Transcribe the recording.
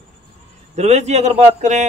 दरवेश जी, अगर बात करें